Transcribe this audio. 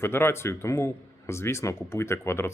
Федерацією, тому, звісно, купуйте квадроцикл.